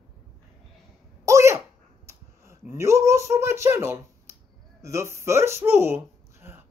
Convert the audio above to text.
Oh yeah! New rules for my channel. The first rule.